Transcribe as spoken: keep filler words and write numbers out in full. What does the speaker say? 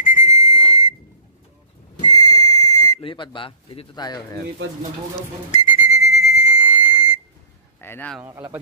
Lumipad ba? Dito tayo. Ayan. Lumipad na bugaw po. Ayan na, mga kalapad.